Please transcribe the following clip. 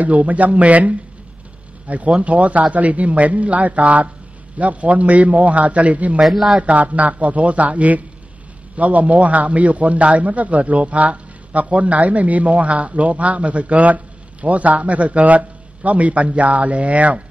อยู่มันยังเหม็น ไอ้คนโทสะจริตนี่เหม็นร้ายกาจแล้วคนมีโมหะจริตนี่เหม็นร้ายกาจหนักกว่าโทสะอีก เพราะว่าโมหะมีอยู่คนใดมันก็เกิดโลภะแต่คนไหนไม่มีโมหะโลภะไม่ค่อยเกิดโทสะไม่ค่อยเกิดเพราะมีปัญญาแล้ว